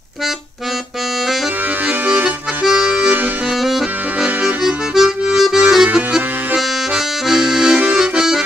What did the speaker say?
(no speech)